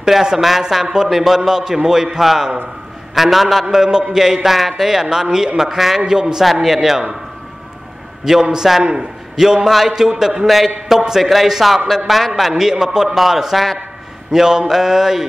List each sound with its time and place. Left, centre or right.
0.0 s a man's voice: centre
6.4 s a man's voice: centre
8.3 s a man's voice: centre
10.4 s a man's voice: centre